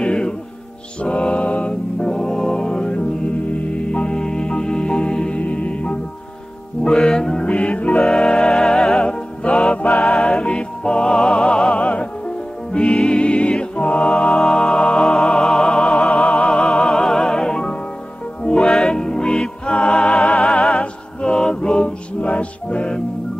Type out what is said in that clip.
Some morning when we've left the valley far behind, when we pass the road's last bend.